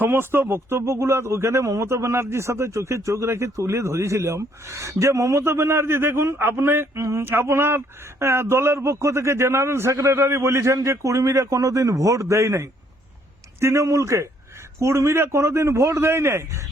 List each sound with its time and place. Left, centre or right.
0.0 s speech: right